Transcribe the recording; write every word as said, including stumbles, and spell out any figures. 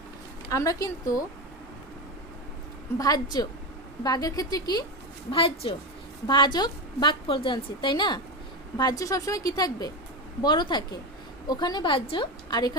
আমরা কিন্তু ভাজ্য, ভাগের ক্ষেত্রে কি ভাজ্য, ভাজক ভাগফল জানছি, তাই না? ভাজ্য সবসময় কি থাকবে? বড় থাকে। ওখানে ভাজ্য আর এখানে।